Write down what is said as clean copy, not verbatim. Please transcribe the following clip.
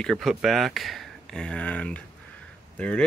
Put back, and there it